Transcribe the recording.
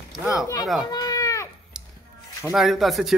Nào, bắt đầu. Hôm nay chúng ta sẽ chiến.